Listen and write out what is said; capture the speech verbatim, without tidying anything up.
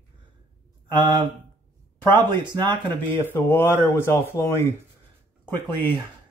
Uh, probably it's not gonna be if the water was all flowing quickly.